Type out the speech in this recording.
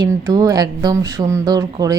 কিন্তু একদম সুন্দর করে।